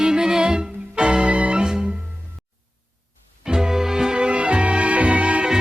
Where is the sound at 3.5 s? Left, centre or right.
Centre; by 5.5 s right.